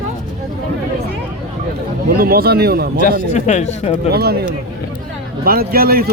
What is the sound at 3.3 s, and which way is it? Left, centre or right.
Speech, left.